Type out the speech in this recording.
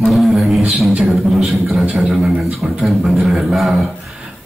ಮೊದಲನೇದಾಗಿ ಶ್ರೀ ಜಗದ್ಗುರು ಶಂಕರಾಚಾರ್ಯರನ್ನ ನೆನೆಸ್ಕೊಳ್ತಾ ಇಲ್ಲಿ ಬಂದಿರೋ ಎಲ್ಲ.